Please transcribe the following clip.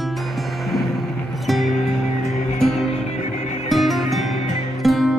(no speech)